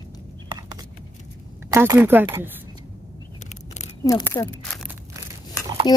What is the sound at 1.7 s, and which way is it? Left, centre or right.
Speech, centre.